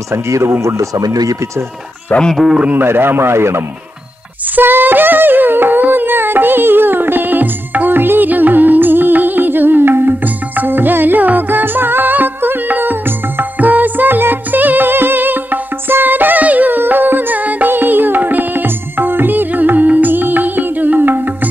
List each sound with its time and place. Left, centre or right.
0.1 s speech: right
0.6 s speech: right
2.3 s a man's voice: centre
2.8 s speech: right
4.6 s music: right
10.2 s music: right